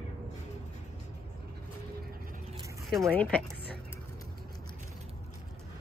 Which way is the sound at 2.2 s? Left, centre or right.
Right.